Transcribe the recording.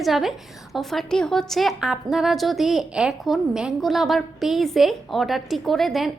যাবে। অফারটি হচ্ছে আপনারা যদি এখন ম্যাঙ্গো লাভার পেজে অর্ডারটি করে দেন।